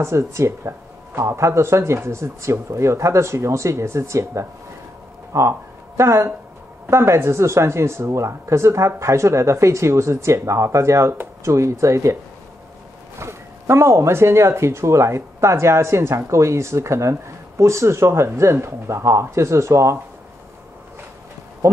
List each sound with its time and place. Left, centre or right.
0.0 s speech: right
13.2 s speech: right